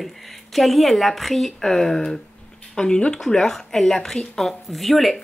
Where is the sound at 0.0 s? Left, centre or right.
Centre.